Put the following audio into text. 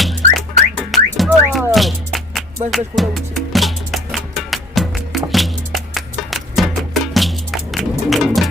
બસ બસ બસ, ખોલા ઉઠશે.